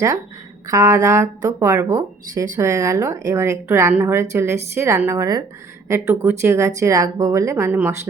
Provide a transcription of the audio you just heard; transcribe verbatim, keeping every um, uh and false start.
খাওয়া দাওয়ার তো পর্ব শেষ হয়ে গেল। এবার একটু রান্নাঘরে চলে এসেছি। রান্নাঘরের একটু গুছিয়ে গাছিয়ে রাখবো বলে, মানে মশলা।